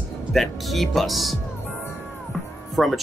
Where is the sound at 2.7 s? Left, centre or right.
Centre.